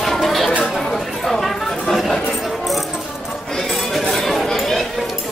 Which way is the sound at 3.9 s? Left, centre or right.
Centre.